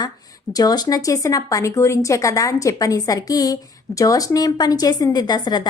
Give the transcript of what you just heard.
జ్యోత్స్న చేసిన పని గురించే కదా అని చెప్పనేసరికి, జ్యోత్స్న ఏం పని చేసింది దశరథ?